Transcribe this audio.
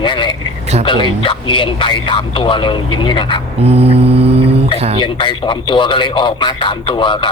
นั่นแหละ ครับ ก็เลยจับเรียงไปสามตัวเลยอย่างนี้นะครับ อืมครับ เรียงไปสามตัวก็เลยออกมาสามตัวครับ